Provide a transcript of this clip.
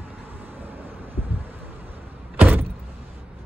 (no speech)